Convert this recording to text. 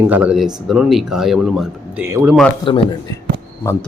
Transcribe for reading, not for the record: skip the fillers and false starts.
కలగజేస్తుందను, నీ గాయములు మాన్పి. దేవుడు మాత్రమేనండి మనతో.